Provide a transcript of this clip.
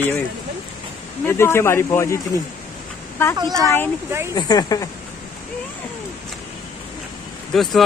ये देखिए हमारी फौज इतनी, बाकी तो आए नहीं। दोस्तों।